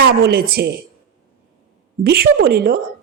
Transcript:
বলেছে? বিশু বলিল,